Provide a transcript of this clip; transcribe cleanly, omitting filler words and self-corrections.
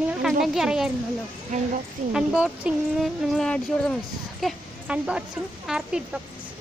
നിങ്ങൾ കണ്ടെങ്കിൽ അറിയാമായിരുന്നല്ലോ. അൺബോക്സിങ് നിങ്ങൾ അടിച്ചു കൊടുത്താൽ മതി. Okay, unboxing RP trucks.